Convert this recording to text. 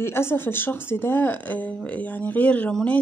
للأسف الشخص ده يعني غير مناسب.